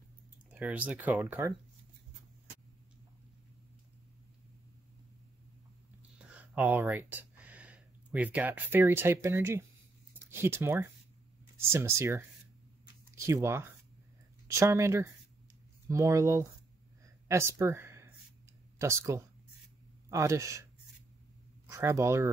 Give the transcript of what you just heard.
There's the code card. All right. We've got Fairy type Energy, Heatmor, Simisear, Kiwa, Charmander, Morelull, Esper, Duskull, Oddish, Crabrawler.